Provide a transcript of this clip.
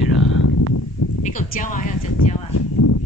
啦。彼个鸟仔，彼个鸟仔。